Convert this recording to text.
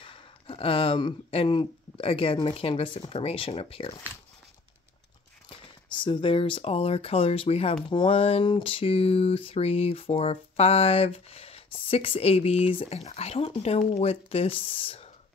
And again, the canvas information up here. So there's all our colors. We have 1, 2, 3, 4, 5, 6 ABs, and I don't know what this